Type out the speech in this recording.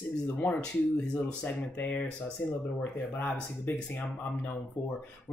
It was the one or two, his little segment there. So I've seen a little bit of work there. But obviously the biggest thing I'm known for.